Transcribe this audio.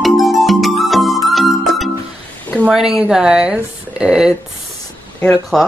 Good morning, you guys. It's 8 o'clock.